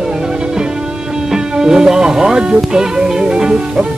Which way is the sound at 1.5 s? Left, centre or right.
Centre.